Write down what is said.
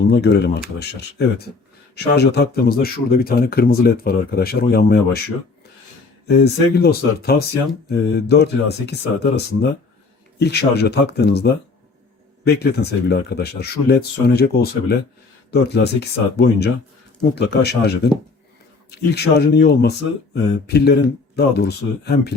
Görelim arkadaşlar. Evet. Şarja taktığımızda şurada bir tane kırmızı led var arkadaşlar. O yanmaya başlıyor. Sevgili dostlar, tavsiyem 4 ila 8 saat arasında ilk şarja taktığınızda bekletin sevgili arkadaşlar. Şu led sönecek olsa bile 4 ila 8 saat boyunca mutlaka şarj edin. İlk şarjın iyi olması pillerin, daha doğrusu hem pil